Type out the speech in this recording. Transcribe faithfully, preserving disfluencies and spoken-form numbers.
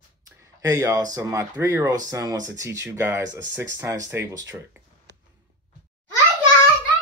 Hey y'all, so my three-year-old son wants to teach you guys a six times tables trick. Hi guys!